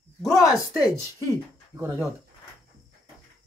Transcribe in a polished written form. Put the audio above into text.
Grower stage hii iko na joto.